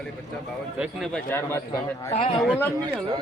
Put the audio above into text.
50, 52. કૃષ્ણભાઈ, ચાર બાદ. હા, ઓલામ નહીં હાલે.